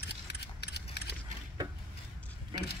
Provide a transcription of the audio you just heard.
네.